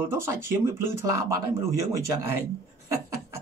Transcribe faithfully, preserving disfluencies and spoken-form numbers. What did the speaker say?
ទៅសាច់ឈាមវាភ្លឺថ្លាបាត់ហើយមនុស្សយើងវាអញ្ចឹងឯង។